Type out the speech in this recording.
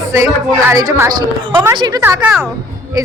আর এই যে মাসি, ও মাসি একটু তাকাও। এই।